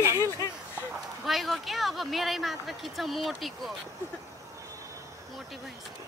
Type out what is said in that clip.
भइगयो क्या अब मेरै मात्र खिच्छ मोटीको। मोटी भैँसी।